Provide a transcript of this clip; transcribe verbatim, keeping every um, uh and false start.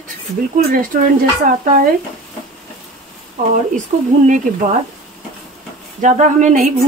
बिल्कुल रेस्टोरेंट जैसा आता है। और इसको भूनने के बाद ज़्यादा हमें नहीं भून।